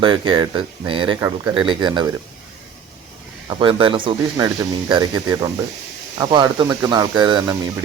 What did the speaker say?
ഒക്കെ ആയിട്ട് നേരെ കടൽക്കരയിലേക്ക് തന്നെ വരും. അപ്പോൾ എന്തായാലും സുധീഷിനടിച്ച മീൻ കരയ്ക്കെത്തിയിട്ടുണ്ട്. അപ്പോൾ അടുത്ത് നിൽക്കുന്ന ആൾക്കാർ തന്നെ മീൻ.